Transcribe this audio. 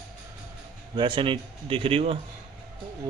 वैसे नहीं दिख रही वो।